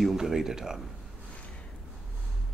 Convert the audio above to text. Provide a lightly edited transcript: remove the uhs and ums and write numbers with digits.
Geredet haben.